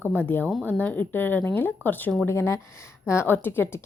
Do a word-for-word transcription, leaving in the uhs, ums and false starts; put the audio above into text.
മതിയാവും. ഒന്ന് ഇട്ടുകയാണെങ്കിൽ കുറച്ചും കൂടി ഇങ്ങനെ ഒറ്റയ്ക്ക് ഒറ്റയ്ക്ക്.